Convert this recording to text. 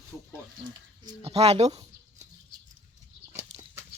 สุกโพด เอาผ่าดู